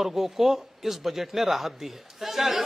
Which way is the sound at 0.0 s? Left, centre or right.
Centre.